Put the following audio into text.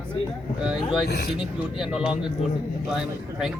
Enjoy the scenic beauty and along with boating. So I am thank.